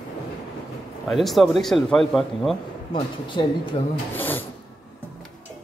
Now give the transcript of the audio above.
Nej, den stoppede ikke selv ved fejlpakning, hva'? Man er totalt ligeglad med.